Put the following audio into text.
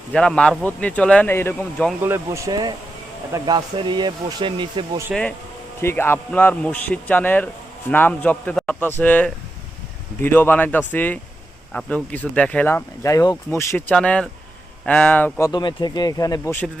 যারা মারফত নিয়ে চলেন, এইরকম জঙ্গলে বসে একটা গাছের ইয়ে বসে নিচে বসে ঠিক আপনার মুর্শিদ চানের নাম জপতে থাকতেছে, ভিডিও বানাইতাছি, আপনাকে কিছু দেখাইলাম। যাই হোক, মুর্শিদ চানের কদমে থেকে এখানে বসে।